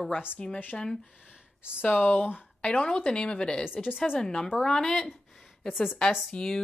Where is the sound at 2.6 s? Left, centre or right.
Left.